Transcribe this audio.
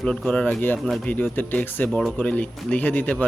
Upload করার আগে আপনার ভিডিওতে টেক্সটে বড় করে লিখে দিতে পারবেন।